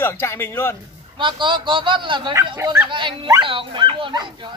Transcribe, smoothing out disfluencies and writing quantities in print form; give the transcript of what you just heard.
Tưởng trại mình luôn. Mà có phát là giới thiệu luôn là các anh lúc nào cũng đến luôn đấy.